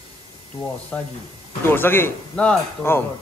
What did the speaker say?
Tual sagih. Tual sagih. Na, tual.